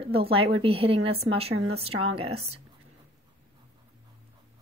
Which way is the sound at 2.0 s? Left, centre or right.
Centre.